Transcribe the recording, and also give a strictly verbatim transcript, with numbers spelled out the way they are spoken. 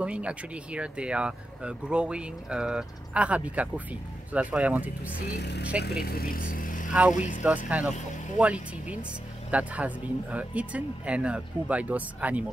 Actually here they are uh, growing uh, Arabica coffee. So that's why I wanted to see, check a little bit how is those kind of quality beans that has been uh, eaten and uh, poo by those animals.